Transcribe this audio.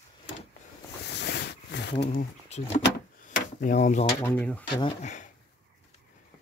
I don't know, my arms aren't long enough for that.